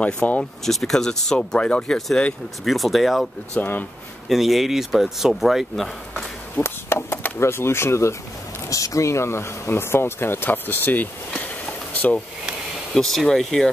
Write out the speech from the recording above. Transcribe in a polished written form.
My phone, just because it's so bright out here today. It's a beautiful day out. It's in the 80s, but it's so bright, and the resolution of the screen on the phone's kind of tough to see. So you'll see right here.